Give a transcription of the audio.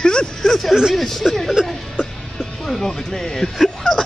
Tell me to shit. Put it on the glass.